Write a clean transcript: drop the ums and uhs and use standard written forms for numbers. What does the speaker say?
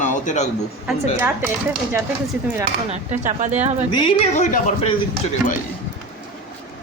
না, ওতে রাখবো। আচ্ছা, যাতে এটাতে যাতে খুশি তুমি রাখো না, একটা চাপা দেওয়া হবে। দিবে তো, এটা আবার ফেলে দিচ্ছ রে ভাই।